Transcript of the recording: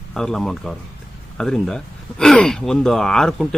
ಅದ್ರಲ್ಲಿ amount cover ಆಗುತ್ತೆ. ಅದರಿಂದ ಒಂದು 6 ಕುಂಟೆ.